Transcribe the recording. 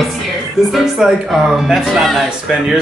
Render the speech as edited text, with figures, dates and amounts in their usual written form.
This looks like That's not nice, Ben. You're